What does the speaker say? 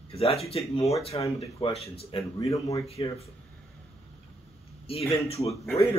Because as you take more time with the questions and read them more carefully, even to a greater